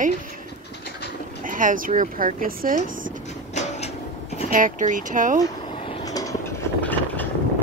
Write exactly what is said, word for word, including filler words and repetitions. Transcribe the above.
Has rear park assist, factory tow.